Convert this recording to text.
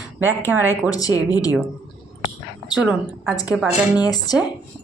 Back ক্যামেরায় করছি video. চলুন, আজকে বাজার নিয়ে এসছে।